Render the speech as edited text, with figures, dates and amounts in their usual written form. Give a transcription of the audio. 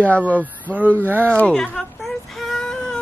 Have her first house. She got her first house.